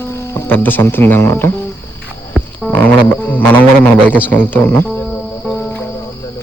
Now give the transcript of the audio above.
ఒక పెద్ద సంత ఉంది అనమాట. మనం కూడా మన బైక్ వేసుకుని వెళ్తూ ఉన్నాం.